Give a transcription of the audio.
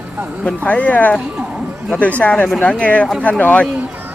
Mình thấy là từ xa này mình đã nghe âm thanh rồi.